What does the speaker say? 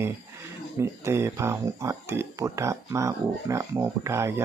Mite bāhuhati. Buddha ma u namo buddhāya.